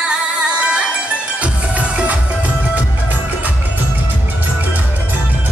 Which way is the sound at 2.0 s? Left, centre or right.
Right.